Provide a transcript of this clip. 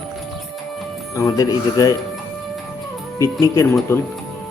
আমাদের এই জায়গায় পিকনিকের মতন।